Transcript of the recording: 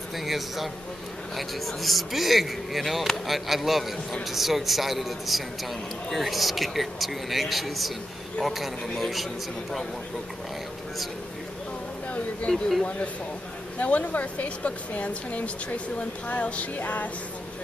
The thing is, I just, this is big, you know. I love it. I'm just so excited at the same time. I'm very scared too and anxious and all kind of emotions, and I probably won't go cry after this interview. Oh no, you're going to do wonderful. Now, one of our Facebook fans, her name's Tracy Lynn Pyle, she asked,